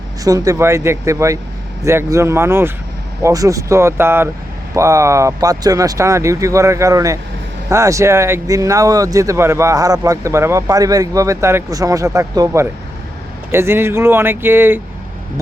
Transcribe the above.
শুনতে পাই, দেখতে পাই যে একজন মানুষ অসুস্থ, তার 5-6 মাস টানা ডিউটি করার কারণে, হ্যাঁ, সে একদিন নাও যেতে পারে বা খারাপ লাগতে পারে বা পারিবারিকভাবে তার একটু সমস্যা থাকতেও পারে। এই জিনিসগুলো অনেকেই।